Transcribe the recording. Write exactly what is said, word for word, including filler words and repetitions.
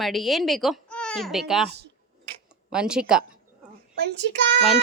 ಮಾಡಿ. ಏನು ಬೇಕು? ಇದು ಬೇಕಾ? ವಂಶಿಕಾ. ವಂಶಿಕಾ. ವಂಶ್.